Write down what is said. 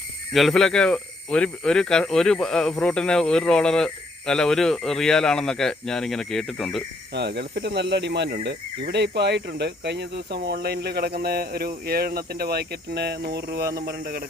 ഗൾഫിലൊക്കെ ഒരു ഫ്രൂട്ടിന് $1 അല്ല 1 റിയാലാണെന്നൊക്കെ ഞാനിങ്ങനെ കേട്ടിട്ടുണ്ട്. ആ, ഗൾഫിൽ നല്ല ഡിമാൻഡുണ്ട്. ഇവിടെ ഇപ്പോൾ ആയിട്ടുണ്ട്. കഴിഞ്ഞ ദിവസം ഓൺലൈനിൽ കിടക്കുന്ന ഒരു 7 എണ്ണത്തിന്റെ പാക്കറ്റിന് 100 രൂപ എന്ന് പറഞ്ഞിട്ട്.